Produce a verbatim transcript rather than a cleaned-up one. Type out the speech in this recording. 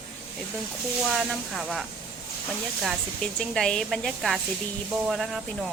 ไปเบิ่งครัวนำค่ะว่า บรรยากาศสิเป็นจังใดบรรยากาศสิดีบ่นะคะพี่น้อง